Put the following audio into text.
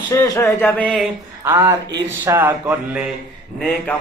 শেষ হয়ে যাবে। আর ঈর্ষা করলে নেক।